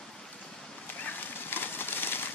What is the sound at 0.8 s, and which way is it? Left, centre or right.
Bird, left.